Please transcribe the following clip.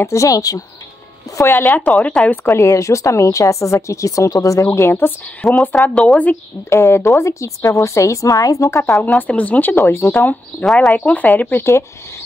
Gente, foi aleatório, tá? Eu escolhi justamente essas aqui que são todas verruguentas. Vou mostrar 12 kits pra vocês, mas no catálogo nós temos 22. Então, vai lá e confere, porque